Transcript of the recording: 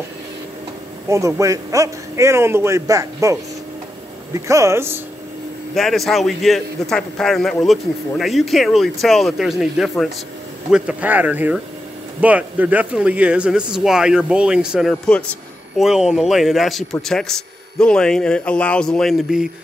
On the way up and on the way back, both, because that is how we get the type of pattern that we're looking for. Now, you can't really tell that there's any difference with the pattern here, but there definitely is, and this is why your bowling center puts oil on the lane. It actually protects the lane and it allows the lane to be